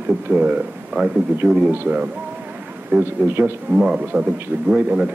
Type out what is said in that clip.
I think that Judy is just marvelous. I think she's a great entertainer.